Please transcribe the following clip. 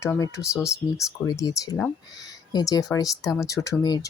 Tomato sauce mix করে দিয়েছিলাম। এই যে ফারিস্তা আমার ছোটো মেয়ের।